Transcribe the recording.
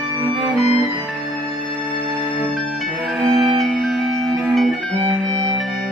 (no speech)